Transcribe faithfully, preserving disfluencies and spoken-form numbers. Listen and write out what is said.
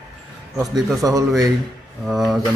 Tapos dito sa hallway, uh,